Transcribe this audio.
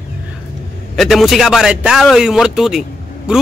Música para Estado y Humor Tutti.